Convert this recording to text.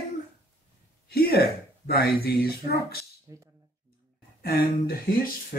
Here by these rocks, and his